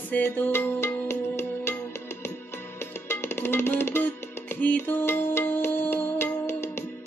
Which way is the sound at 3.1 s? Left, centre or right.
Left.